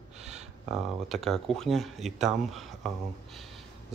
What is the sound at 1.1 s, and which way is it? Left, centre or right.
Speech, centre.